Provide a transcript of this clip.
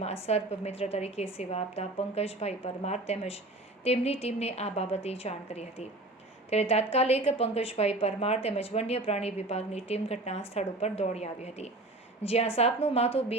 સર્પ મિત્ર તરીકે સેવા આપતા પંકજભાઈ પરમાર તેમજ તેમની ટીમને આ બાબતે જાણ કરી હતી. ત્યારે તાત્કાલિક પંકજભાઈ પરમાર તેમજ વન્ય પ્રાણી વિભાગની ટીમ ઘટના સ્થળ ઉપર દોડી આવી હતી, જ્યાં સાપનું માથું બે